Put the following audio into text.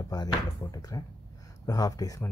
பாதி அதில் போட்டுக்கிறேன். ஒரு ஹாஃப் டீஸ்பூன்.